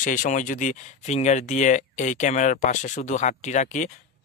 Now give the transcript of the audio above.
সেই সময় যদি ফিঙ্গার দিয়ে এই ক্যামেরার পাশে শুধু হাতটি রাখি।